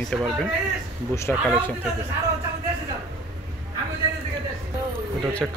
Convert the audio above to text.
নিতে পারবেন বুশরা কালেকশন থেকে। এটা হচ্ছে।